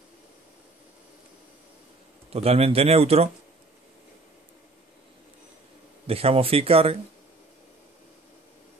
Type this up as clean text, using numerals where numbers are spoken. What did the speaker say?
Totalmente neutro. Dejamos fijar.